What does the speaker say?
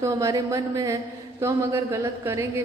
तो हमारे मन में है, तो हम अगर गलत करेंगे।